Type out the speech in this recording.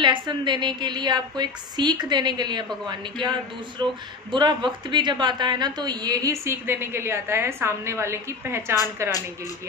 Lesson देने के लिए, आपको एक सीख देने के लिए भगवान ने किया। दूसरों बुरा वक्त भी जब आता है ना तो ये ही सीख देने के लिए आता है, सामने वाले की पहचान कराने के लिए।